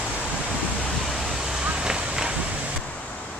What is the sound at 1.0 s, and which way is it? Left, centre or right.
Vehicle, centre.